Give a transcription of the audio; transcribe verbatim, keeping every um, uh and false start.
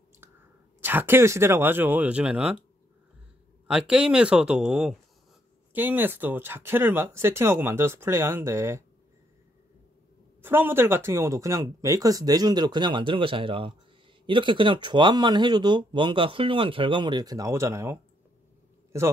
자캐의 시대라고 하죠, 요즘에는. 아, 게임에서도 게임에서도 자캐를 마-, 세팅하고 만들어서 플레이하는데, 프라모델 같은 경우도 그냥 메이커에서 내주는 대로 그냥 만드는 것이 아니라 이렇게 그냥 조합만 해줘도 뭔가 훌륭한 결과물이 이렇게 나오잖아요. 그래서.